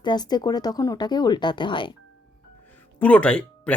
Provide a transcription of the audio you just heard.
আস্তে আস্তে করে তখন ওটাকে উল্টাতে হয়। পুরোটাই।